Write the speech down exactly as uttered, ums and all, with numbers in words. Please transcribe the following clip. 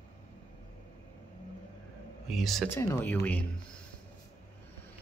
Are you sitting or are you in?